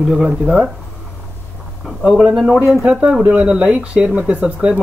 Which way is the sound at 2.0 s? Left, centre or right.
Centre.